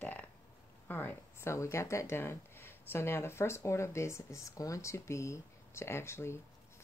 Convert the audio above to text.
That. All right, so we got that done. So now the first order of business is going to be to actually